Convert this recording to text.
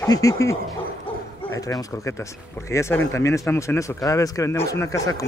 Ahí traemos croquetas, porque ya saben, también estamos en eso. Cada vez que vendemos una casa,